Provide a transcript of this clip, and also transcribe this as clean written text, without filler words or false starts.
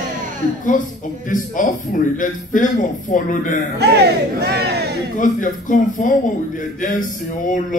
Because of this offering, let favor follow them. Amen. Because they have come forward with their dancing, oh.